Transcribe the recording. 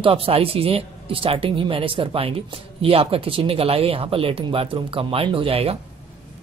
तो आप सारी चीज़ें स्टार्टिंग भी मैनेज कर पाएंगे। ये आपका किचन निकल आएगा, यहाँ पर latrine bathroom combined हो जाएगा।